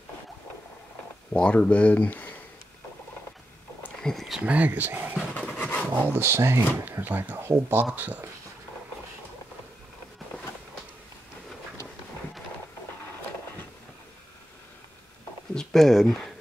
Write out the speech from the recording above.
Waterbed. I mean, these magazines, all the same. There's like a whole box of them. This bed.